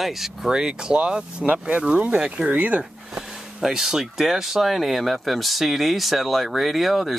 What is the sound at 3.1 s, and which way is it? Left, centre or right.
Speech, centre.